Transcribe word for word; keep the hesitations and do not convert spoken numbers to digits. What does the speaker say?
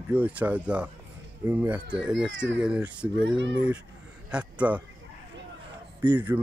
Göyçayda ümumiyyətlə elektrik enerjisi verilmir. Hətta bir gün.